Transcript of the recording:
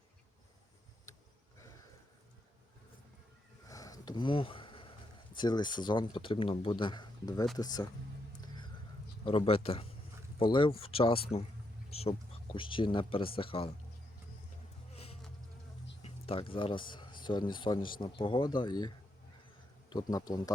Тому цілий сезон потрібно буде дивитися, робити полив вчасно, щоб кущі не пересихали. Так, зараз сьогодні сонячна погода і тут на плантації.